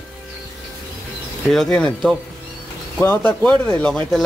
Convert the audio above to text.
Y lo tienen todo. Cuando te acuerdes, lo metes en